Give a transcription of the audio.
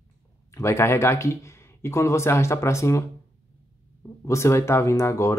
Vai carregar aqui e quando você arrastar para cima, você vai estar vindo agora.